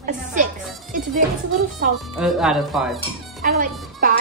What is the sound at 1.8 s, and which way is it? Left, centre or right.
Speech, right.